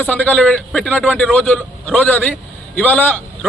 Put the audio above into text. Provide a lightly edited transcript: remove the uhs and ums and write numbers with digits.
సంతకాలు పెట్టినటువంటి రోజు అది. ఇవాళ.